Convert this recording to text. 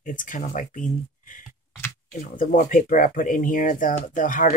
It's kind of like being, you know, the more paper I put in here, the harder